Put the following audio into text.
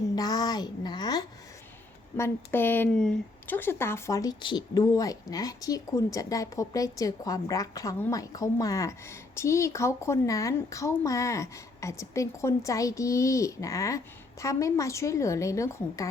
ได้นะ มันเป็นโชคชะตาฟ้าลิขิตด้วยนะที่คุณจะได้พบได้เจอความรักครั้งใหม่เข้ามา ที่เขาคนนั้นเข้ามาอาจจะเป็นคนใจดีนะถ้าไม่มาช่วยเหลือในเรื่องของการ